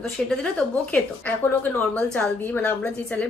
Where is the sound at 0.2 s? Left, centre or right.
Centre.